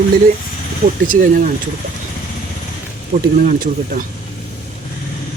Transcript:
ഉള്ളിൽ പൊട്ടിച്ച് കഴിഞ്ഞാൽ കാണിച്ചു കൊടുക്കാം. പൊട്ടിക്കണ കാണിച്ചു കൊടുക്കട്ടോ.